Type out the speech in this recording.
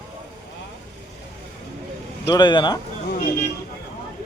దూడ ఇదేనా?